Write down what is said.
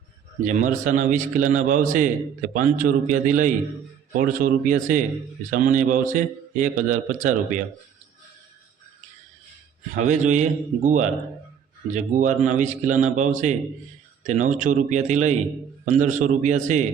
જે મરચાના 20 કિલોના ભાવ છે તે 500 રૂપિયાથી લઈ 1600 રૂપિયા છે. સામાન્ય ભાવ છે 1050 રૂપિયા. હવે જોઈએ ગુવાર. જે ગુવારના 20 કિલોના ભાવ છે તે 900 રૂપિયાથી લઈ 1500 રૂપિયા છે.